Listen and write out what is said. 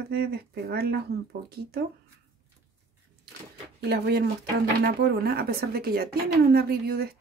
De despegarlas un poquito y las voy a ir mostrando una por una, a pesar de que ya tienen una review de este.